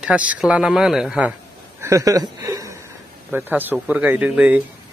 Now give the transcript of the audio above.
मैथा सिख्ला ना मा होनो हा। ओमफ्राय थास'फोर गायदों नै।